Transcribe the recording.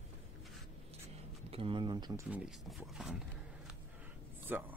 Dann können wir nun schon zum nächsten vorfahren. So.